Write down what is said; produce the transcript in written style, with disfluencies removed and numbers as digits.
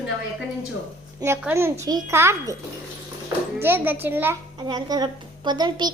ఎక్కడి నుంచో? ఎక్కడి నుంచి కార్ది జే దచ్చిండ్లే అది అంత పొద్దున.